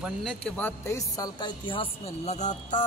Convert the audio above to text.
बनने के बाद 23 साल का इतिहास में लगातार।